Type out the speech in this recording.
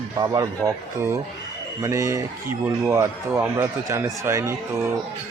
বাবার ভক্ত, মানে কি বলবো আর। তো আমরা তো চান্স পাইনি, তো।